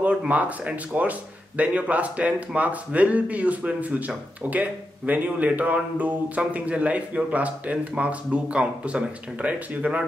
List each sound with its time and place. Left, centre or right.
0.3 s speech: right